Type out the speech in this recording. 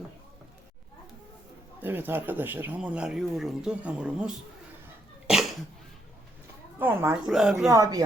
Evet arkadaşlar, hamurlar yoğruldu. Hamurumuz Normal kurabiye. Kurabiye.